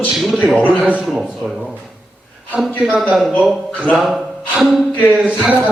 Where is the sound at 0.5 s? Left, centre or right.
Centre.